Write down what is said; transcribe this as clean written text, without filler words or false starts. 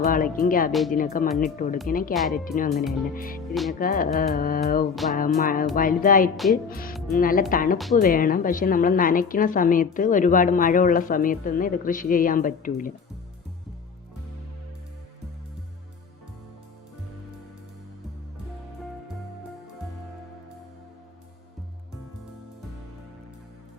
സവാളയ്ക്കും ക്യാബേജിനൊക്കെ മണ്ണിട്ട് കൊടുക്കണം. ക്യാരറ്റിനും അങ്ങനെ തന്നെ. ഇതിനൊക്കെ വലുതായിട്ട് നല്ല തണുപ്പ് വേണം. പക്ഷേ നമ്മൾ നനയ്ക്കുന്ന സമയത്ത്, ഒരുപാട് മഴ ഉള്ള സമയത്തൊന്നും ഇത് കൃഷി ചെയ്യാൻ പറ്റില്ല.